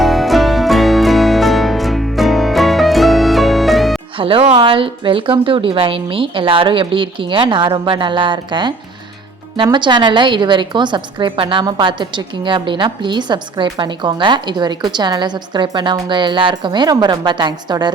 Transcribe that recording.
Hello all, welcome to Divine Me. எல்லாரும் எப்படி இருக்கீங்க? நான் ரொம்ப நல்லா இருக்கேன். நம்ம சேனலை இது வரைக்கும் சப்ஸ்கிரைப் பண்ணாமல் பார்த்துட்ருக்கீங்க அப்படின்னா ப்ளீஸ் சப்ஸ்கிரைப் பண்ணிக்கோங்க. இது வரைக்கும் சேனலை சப்ஸ்கிரைப் பண்ண உங்கள் எல்லாருக்குமே ரொம்ப ரொம்ப thanks. தொடர்ந்து.